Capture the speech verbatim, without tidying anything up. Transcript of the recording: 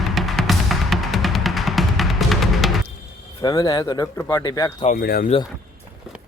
Family, અહીંયા તો doctor party pack થવા મળ્યા, સમજો.